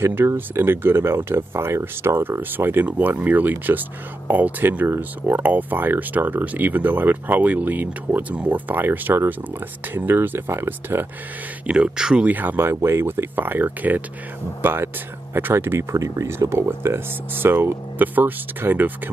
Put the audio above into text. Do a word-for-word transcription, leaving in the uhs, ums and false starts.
Tinders and a good amount of fire starters. So I didn't want merely just all tinders or all fire starters, even though I would probably lean towards more fire starters and less tinders if I was to, you know, truly have my way with a fire kit. But I tried to be pretty reasonable with this. So the first kind of